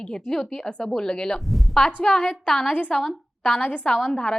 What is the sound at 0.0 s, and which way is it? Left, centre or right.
A woman's voice, centre.